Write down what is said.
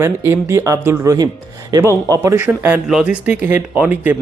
MD Abdul Rahim এবং operation and logistic head Anik Deb.